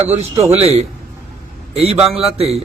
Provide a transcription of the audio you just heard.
সংখ্যাগরিষ্ঠ হলে এই বাংলাতে।